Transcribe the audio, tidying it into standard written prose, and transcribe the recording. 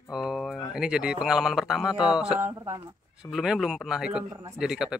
Oh, ini jadi pengalaman pertama atau pengalaman pertama? Sebelumnya belum pernah ikut jadi KPP?